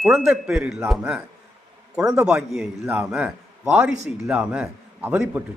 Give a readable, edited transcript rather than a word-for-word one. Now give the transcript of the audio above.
குழந்தை பேர் இல்லாமல், குழந்தை பாக்கியம் இல்லாமல், வாரிசு இல்லாமல் அவதிப்பட்டு.